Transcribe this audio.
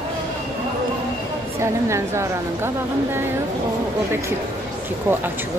Səlimlə Zara'nın qabağındayıq. Orada Kiko açılır.